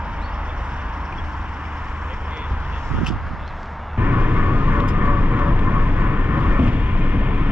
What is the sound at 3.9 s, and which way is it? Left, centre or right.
Vehicle, right.